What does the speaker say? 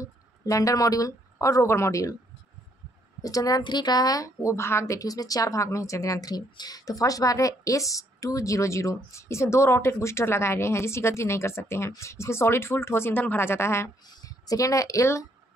Lander module और rover module. तो चंद्रयान 3 का है वो भाग देखिए, उसमें चार भाग में है चंद्रयान 3। तो फर्स्ट भाग है S200, इसमें दो रॉकेट बूस्टर लगाए गए हैं जिसकी गति नहीं कर सकते हैं। इसमें सॉलिड फ्यूल ठोस ईंधन भरा जाता है। सेकेंड है L।